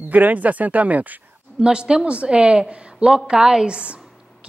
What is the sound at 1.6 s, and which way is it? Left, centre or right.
A woman's voice, centre.